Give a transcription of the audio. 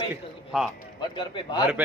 हाँ, बट घर पे। घर पे।